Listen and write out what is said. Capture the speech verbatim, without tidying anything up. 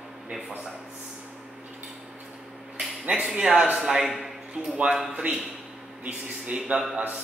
Lymphocytes. Next, we have slide two one three. This is labeled as